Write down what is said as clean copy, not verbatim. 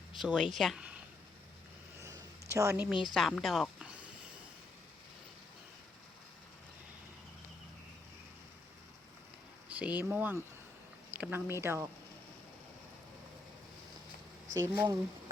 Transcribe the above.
สวยจ้ะ ช่อนี้มีสามดอก สีม่วงกำลังมีดอก สีม่วง